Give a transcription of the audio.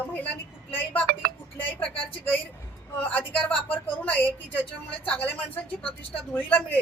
महिलांनी कुठल्याही बाबतीत कुठल्याही प्रकारची गैर अधिकार वापर करू नये की ज्याच्यामुळे चांगल्या माणसांची प्रतिष्ठा धुळीला मिळेल.